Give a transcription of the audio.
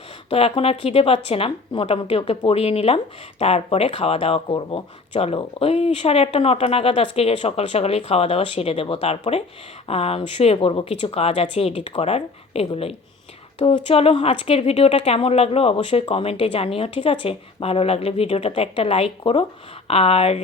তো এখন আর খিদে পাচ্ছে না, মোটামুটি ওকে পড়িয়ে নিলাম, তারপরে খাওয়া দাওয়া করব। চলো ওই 8:30 9টা নাগাদ আজকে সকাল সকালেই খাওয়া দাওয়া সেরে দেবো, তারপরে শুয়ে পড়বো, কিছু কাজ আছে এডিট করার, এগুলোই। তো চলো আজকের ভিডিওটা কেমন লাগলো অবশ্যই কমেন্টে জানিও, ঠিক আছে? ভালো লাগলে ভিডিওটাতে একটা লাইক করো আর।